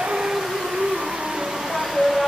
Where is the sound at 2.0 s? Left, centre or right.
Centre.